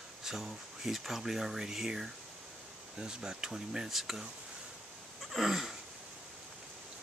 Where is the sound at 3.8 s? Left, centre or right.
Centre.